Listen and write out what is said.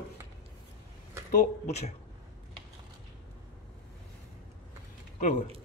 또 묻혀요. 끌고요.